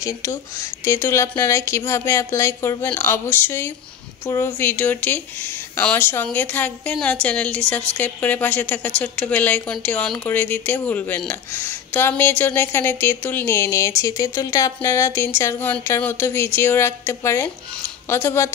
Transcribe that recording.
কিন্তু তেঁতুল আপনারা কিভাবে অ্যাপ্লাই করবেন অবশ্যই পুরো ভিডিওটি আমার সঙ্গে থাকবেন আর চ্যানেলটি সাবস্ক্রাইব করে পাশে থাকা ছোট্ট বেল আইকনটি অন করে দিতে ভুলবেন না। তো আমি এজন্য এখানে তেঁতুল নিয়ে নিয়েছি। তেঁতুলটা আপনারা 3-4 ঘন্টার মতো ভিজিয়েও রাখতে পারেন অথবা।